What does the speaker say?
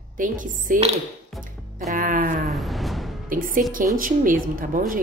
Tem que ser quente mesmo, tá bom, gente?